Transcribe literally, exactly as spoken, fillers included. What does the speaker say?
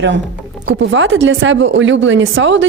Купувати для себе улюблені солодощі.